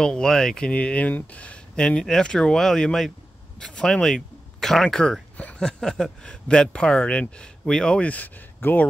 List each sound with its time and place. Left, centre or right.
0.0 s speech: centre
0.7 s speech: left
8.5 s speech: left